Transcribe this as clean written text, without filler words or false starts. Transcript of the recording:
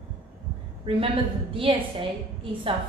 Remember, the DSA is a